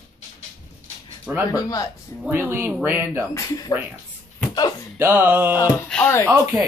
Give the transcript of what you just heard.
Remember, Pretty much. Really random rants. Duh. All right. Okay.